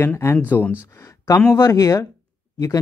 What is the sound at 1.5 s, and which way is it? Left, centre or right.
Speech, left.